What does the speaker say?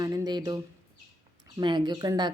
ഞാനെന്ത് ചെയ്തു, മാഗിയൊക്കെ ഉണ്ടാക്കാൻ.